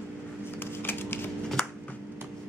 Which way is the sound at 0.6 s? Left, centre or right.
Left.